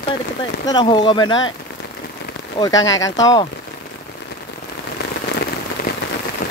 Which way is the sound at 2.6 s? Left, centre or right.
Centre.